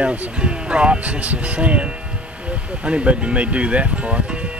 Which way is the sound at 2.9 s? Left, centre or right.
Right.